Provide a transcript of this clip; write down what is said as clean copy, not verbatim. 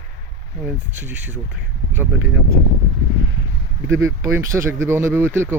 No więc 30 zł. Żadne pieniądze. Gdyby, powiem szczerze, gdyby one były tylko